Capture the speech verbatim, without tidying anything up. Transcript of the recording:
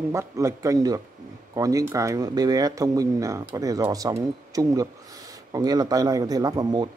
Bắt lệch kênh được. Có những cái bê bê ét thông minh là có thể dò sóng chung được, có nghĩa là tay này có thể lắp vào một.